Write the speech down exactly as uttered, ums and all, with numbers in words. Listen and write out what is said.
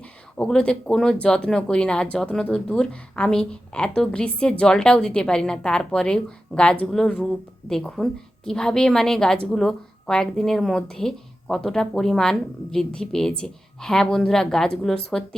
ওগুলোতে কোনো যত্ন করি না, আর যত্ন তো দূর, আমি এত গ্রীষ্মের জলটাও দিতে পারি না। তারপরেও গাছগুলোর রূপ দেখুন কীভাবে, মানে গাছগুলো কয়েকদিনের মধ্যে কতটা পরিমাণ বৃদ্ধি পেয়েছে। হ্যাঁ বন্ধুরা, গাছগুলোর সত্যি।